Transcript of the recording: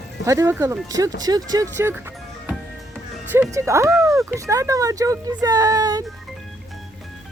Hadi bakalım, çık çık çık çık. Çık çık. Aa, kuşlar da var, çok güzel.